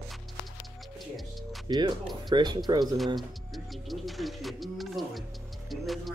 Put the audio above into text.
Cheers. Yep, fresh and frozen, huh? Fresh and frozen shit. Boy. Ain't nothing.